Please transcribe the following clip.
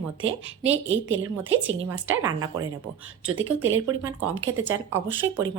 মধ্যে নিয়ে এই তেলের মধ্যে চিংড়ি মাছটা রান্না করে নেব। যদি কেউ তেলের পরিমাণ কম খেতে চান অবশ্যই পরিমাণ।